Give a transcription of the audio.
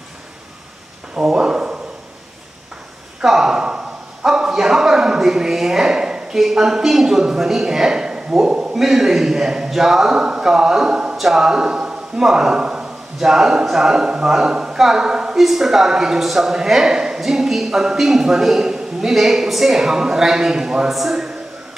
और काल। अब यहाँ पर हम देख रहे हैं कि अंतिम जो ध्वनि है वो मिल रही है, जाल, काल, चाल, माल, जाल, चाल, बाल, काल। इस प्रकार के जो शब्द हैं जिनकी अंतिम ध्वनि मिले उसे हम राइमिंग वर्ड्स।